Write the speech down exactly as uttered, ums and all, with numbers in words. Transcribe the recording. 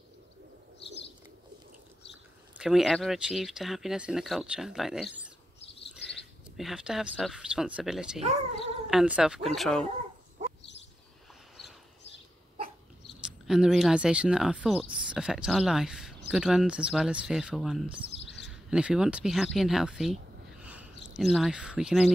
Can we ever achieve to happiness in a culture like this? We have to have self-responsibility and self-control. And the realization that our thoughts affect our life, good ones as well as fearful ones. And if we want to be happy and healthy in life, we can only